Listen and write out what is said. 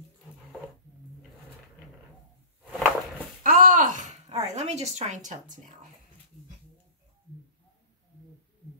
Oh, all right, let me just try and tilt now.